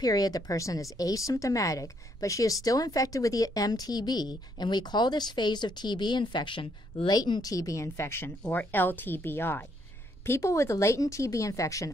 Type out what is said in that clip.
Period, the person is asymptomatic, but she is still infected with the MTB, and we call this phase of TB infection latent TB infection, or LTBI. People with latent TB infection